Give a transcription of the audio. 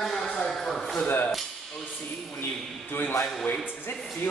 For the OC, when you're doing lighter weights, does it feel